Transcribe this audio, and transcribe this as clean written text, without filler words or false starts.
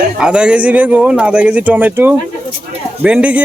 আধা কেজি বেগুন, আধা কেজি টমেটো, ভেন্ডি কি?